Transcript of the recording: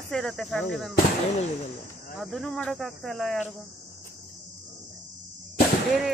ಇರುತ್ತೆ family members. ಅದನ್ನು ಮಾಡೋಕ್ಕಾಗ್ತಾ ಇಲ್ಲ ಯಾರಿಗೂ. ಬೇರೆ.